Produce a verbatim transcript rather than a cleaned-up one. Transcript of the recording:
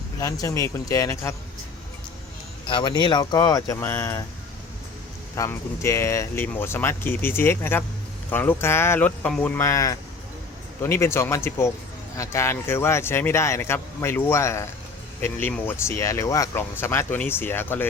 ร้านช่างเมย์กุญแจนะครับ อ่าวันนี้เราก็จะมา ทำกุญแจรีโมท Smart Key PCX นะครับ ของลูกค้ารถประมูลมา ตัวนี้เป็น สองพันสิบหก อาการคือว่าใช้ไม่ได้นะครับ ไม่รู้ว่าเป็นรีโมทเสียหรือว่ากล่อง smart ตัวนี้เสียก็เลย